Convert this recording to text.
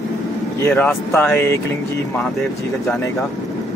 ये रास्ता है एकलिंग जी महादेव जी का जाने का।